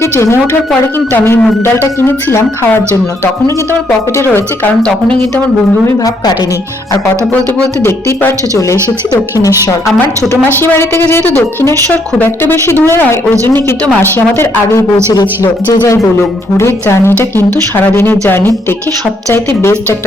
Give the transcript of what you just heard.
ট্রেনে ওঠার পরে কিন্তু আমি মুগ ডালটা কিনেছিলাম খাওয়ার জন্য, তখনও কিন্তু আমার পকেটে রয়েছে, কারণ তখনও কিন্তু আমার বমি বমি ভাব কাটেনি। আর কথা বলতে বলতে দেখতেই পারছো চলে এসেছি দক্ষিণেশ্বর। আমার ছোট মাসি বাড়ি থেকে যেহেতু দক্ষিণেশ্বর খুব একটা বেশি দূরে নয়, ওই জন্য কিন্তু মাসি আমাদের আগেই পৌঁছে গেছিল। যে যাই বলুক, ভোরের জার্নিটা কিন্তু সারাদিনের জার্নির থেকে সবচাইতে বেস্ট একটা।